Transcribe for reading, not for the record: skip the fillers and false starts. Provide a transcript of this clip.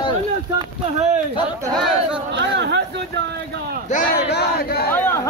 सत्य है, सत्य है, आया है सो जाएगा, जाएगा, आया।